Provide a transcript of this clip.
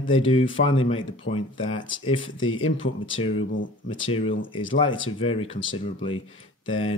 They do finally make the point that if the input material is likely to vary considerably, then